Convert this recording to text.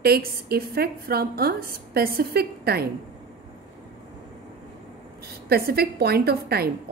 takes effect from a specific time, specific point of time.